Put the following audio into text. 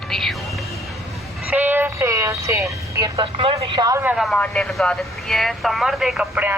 دی چھوٹ۔ Sale, sale, sale! Dear customer, Vishal mega mart نے لگا دتی ہے سمر دے کپڑیاں۔